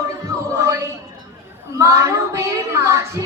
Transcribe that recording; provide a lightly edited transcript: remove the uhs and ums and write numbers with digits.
ভুবনে মানবের মাঝে।